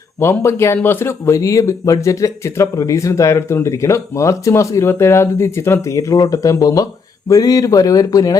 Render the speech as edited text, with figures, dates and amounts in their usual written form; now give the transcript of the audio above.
വമ്പൻ ക്യാൻവാസിലും വലിയ ബിഗ് ബഡ്ജറ്റിൽ ചിത്രം റിലീസിന് തയ്യാറെടുത്തുകൊണ്ടിരിക്കുകയാണ്. മാർച്ച് മാസം 27-ാം തീയതി ചിത്രം തിയേറ്ററിലോട്ട് എത്താൻ പോകുമ്പോൾ വലിയൊരു വരവേൽപ്പ് തന്നെയാണ്.